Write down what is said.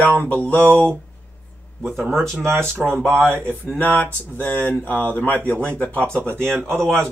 Down below with our merchandise scrolling by. If not, then there might be a link that pops up at the end. Otherwise,